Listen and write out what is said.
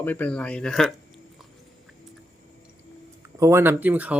ไม่เป็นไรนะฮะ เพราะว่าน้ำจิ้มเขา